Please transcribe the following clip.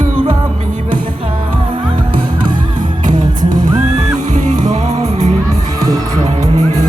เริ่มมีปัญหา แค่เธอหันไปมองยิ้มกับใคร.